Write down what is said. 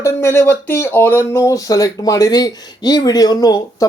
Button ಮೇಲೆ ಒತ್ತಿ all ಅನ್ನು ಸೆಲೆಕ್ಟ್ ಮಾಡಿರಿ. ಈ ವಿಡಿಯೋವನ್ನು.